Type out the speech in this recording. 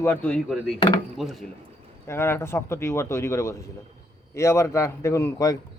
Tuber তৈরি করে দিই বসেছিল, এখানে একটা শক্ত টিউবার তৈরি করে বসেছিল। এ আবার দেখুন কয়েক।